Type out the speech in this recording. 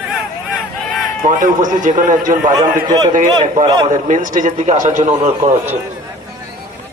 মাঠে উপস্থিত যে কোনো একজন বাদাম বিক্রেতা থেকে একবার আমাদের মেন স্টেজের দিকে আসার জন্য অনুরোধ করা হচ্ছে।